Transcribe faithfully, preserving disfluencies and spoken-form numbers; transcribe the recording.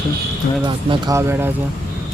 હવે રાતના ખાવા બેઠા છે.